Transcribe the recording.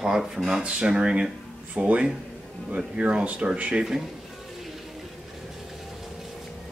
Pot from not centering it fully, but here I'll start shaping.